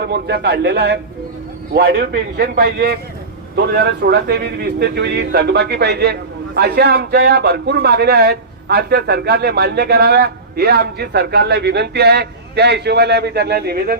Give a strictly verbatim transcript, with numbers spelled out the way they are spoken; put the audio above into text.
मोर्चा काढलेला आहे. वाढीव पेन्शन पाहिजे, दोन हजार सोळा ते वीस, वीस ते चोवीस थकबाकी पाहिजे. अशा आमच्या या भरपूर मागण्या आहेत आणि त्या सरकारने मान्य कराव्या, हे आमची सरकारला विनंती आहे. त्या हिशोबाने आम्ही त्यांना निवेदन.